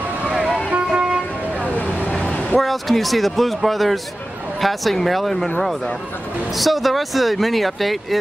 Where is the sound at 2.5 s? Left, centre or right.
Centre.